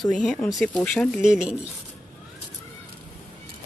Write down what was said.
हुए हैं उनसे पोषण ले लेंगी।